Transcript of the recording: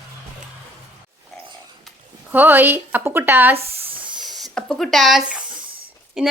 ഹോയ് അപ്പുക്കുട്ടാസ്, അപ്പുക്കുട്ടാസ്. ഇന്ന്.